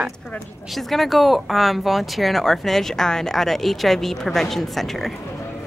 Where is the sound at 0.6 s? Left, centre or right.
Centre.